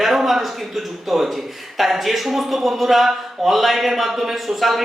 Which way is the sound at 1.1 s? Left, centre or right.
Centre.